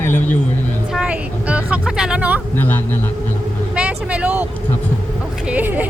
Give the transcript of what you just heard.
I love you ใช่ไหม ใช่ เออเขาเข้าใจแล้วเนาะ น่ารักน่ารักน่ารักมาก แม่ใช่ไหมลูก ครับผม โอเค